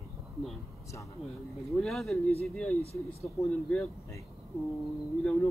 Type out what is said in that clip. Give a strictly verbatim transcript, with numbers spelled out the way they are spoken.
نعم. سامع. بل ولهذا اليزيدية يسلقون البيض أي. ويلونون.